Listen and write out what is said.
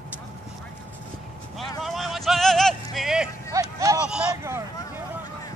Ryan, watch out. Hey.